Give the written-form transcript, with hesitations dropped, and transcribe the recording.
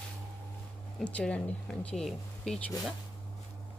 చూడండి, మంచి పీచ్ కదా.